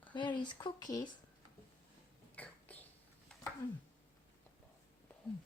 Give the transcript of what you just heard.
Where is cookies? Cookie.